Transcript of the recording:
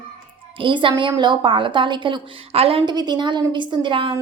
ఈ సమయంలో పాల తాలికలు అలాంటివి తినాలనిపిస్తుందిరా.